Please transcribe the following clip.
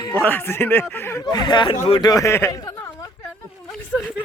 পলাশিনে fan ফুটো হয়ে।